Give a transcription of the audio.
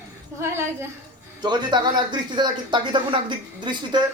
ভয় লাগছে। চোখে দিয়ে তাকান, এক দৃষ্টিতে তাকিয়ে থাকুন, এক দৃষ্টিতে।